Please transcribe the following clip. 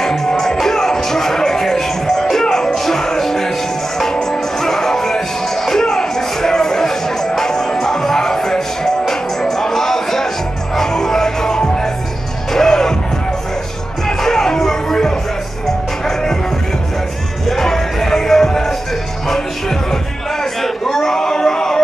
Trying to catch me, trying to snatch it, trying to flash it, I'm high fashion, I'm high fashion. I move like I'm nasty, I'm high fashion. I do it real drastic, I do it real drastic. Yeah, elastic, money straight elastic, raw, raw.